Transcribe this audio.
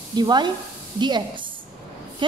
Dy dx.